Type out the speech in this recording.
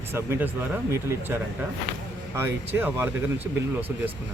Sub metres ద్వారా మీటర్లు ఇచ్చారంట. ఇచ్చి వాళ్ళ దగ్గర నుంచి బిల్లులు వసూలు చేసుకున్నారు.